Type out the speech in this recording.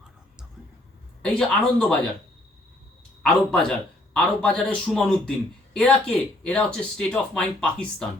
এই যে আনন্দবাজার, আরব বাজার, আরব বাজারের সুমন উদ্দিন, এরা কে? এরা হচ্ছে state of mind Pakistan.